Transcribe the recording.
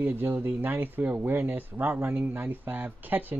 agility, 93 awareness, route running 95, catching.